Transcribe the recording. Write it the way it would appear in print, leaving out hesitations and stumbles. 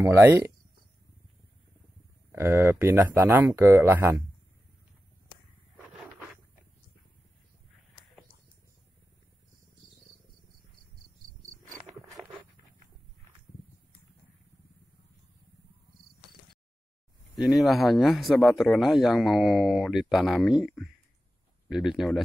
Mulai pindah tanam ke lahan. Ini lahannya Sobat Teruna yang mau ditanami. Bibitnya udah.